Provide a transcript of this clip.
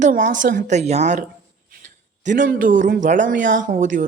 இந்த வாசகத்தை யார் தினம்தோறும் வளமையாக ஓதி.